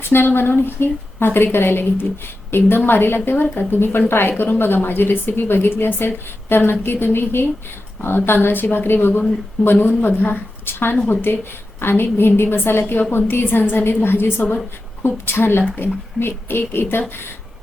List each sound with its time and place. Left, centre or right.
0.0 s a woman's voice: left
3.4 s speech: left
3.7 s a woman's voice: left